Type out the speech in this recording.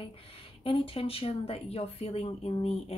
Any tension that you're feeling in the